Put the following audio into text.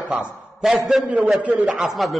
Taas dembina waa keenayda, caafimaadna.